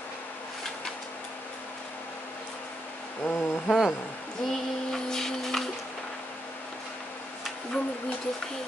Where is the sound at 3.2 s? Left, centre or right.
Left.